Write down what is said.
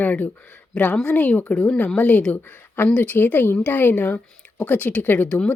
బ్రాహ్మణ యువకుడు నమ్మలేదు. అందుచేత ఇంటాయన ఒక చిటికెడు దుమ్ము.